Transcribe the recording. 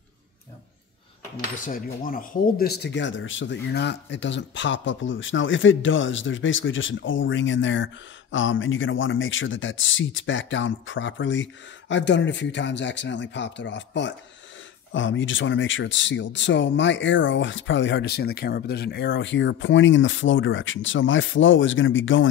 Yep. And like I said, you'll want to hold this together so that it doesn't pop up loose. Now, if it does, there's basically just an O-ring in there, and you're going to want to make sure that that seats back down properly. I've done it a few times, accidentally popped it off, but you just want to make sure it's sealed. So my arrow, it's probably hard to see on the camera, but there's an arrow here pointing in the flow direction. So my flow is going to be going